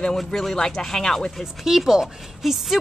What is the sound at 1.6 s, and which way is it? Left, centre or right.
Speech, centre.